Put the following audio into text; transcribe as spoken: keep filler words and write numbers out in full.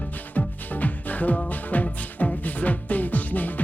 Хлопець екзотичний.